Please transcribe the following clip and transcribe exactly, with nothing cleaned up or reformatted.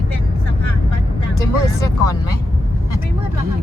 เป็นสะพานวัดกลาง จะมืดซะก่อนไหม ไม่มืดหรอกค่ะ